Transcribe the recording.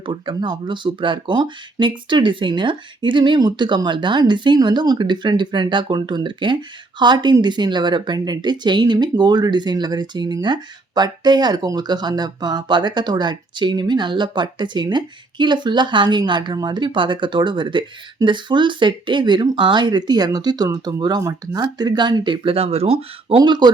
போட்டுட்டோம்னா அவ்வளோ சூப்பராக இருக்கும். நெக்ஸ்ட் டிசைனு இதுவுமே முத்து கம்மல் தான். டிசைன் வந்து உங்களுக்கு டிஃப்ரெண்ட் டிஃப்ரெண்ட்டாக கொண்டு வந்திருக்கேன். ஹார்டின் டிசைனில் வர பெண்டன்ட்டு, செயினுமே கோல்டு டிசைனில் வர செயினுங்க. பட்டையாக இருக்கும் உங்களுக்கு. அந்த பதக்கத்தோட செயினுமே நல்ல பட்டை செயின். கீழே ஃபுல்லாக ஹேங்கிங் ஆடுற மாதிரி பதக்கத்தோடு வருது. இந்த ஃபுல் செட்டே வெறும் 1299 ரூபா மட்டும்தான். திருகாணி டைப்பில் தான் வரும். உங்களுக்கு ஒரு.